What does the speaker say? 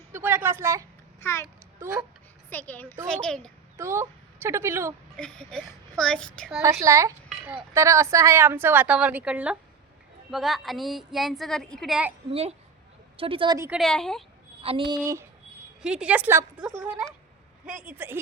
तू कोण्या क्लासला आहे? थर्ड. तू? सेकंड. तू? सेकंड. तू छोटू पिल्लू? फर्स्ट. फर्स्टला आहे. तर असं आहे आमचं वातावरण इकडलं बघा. आणि यांचं घर इकडे आहे, म्हणजे छोटीचं घर इकडे आहे आणि ही तिच्या स्लाब तुझं नाही हे ही.